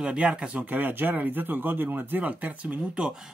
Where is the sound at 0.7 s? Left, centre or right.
Right.